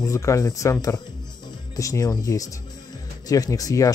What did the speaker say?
Музыкальный центр, точнее он есть. Technics.